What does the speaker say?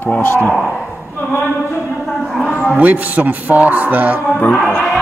Post. With some force there. Brutal.